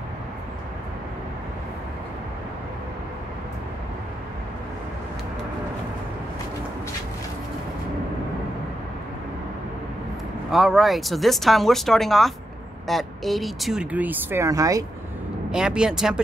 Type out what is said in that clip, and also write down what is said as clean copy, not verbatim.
All right, so this time we're starting off at 82 degrees Fahrenheit. Ambient temperature.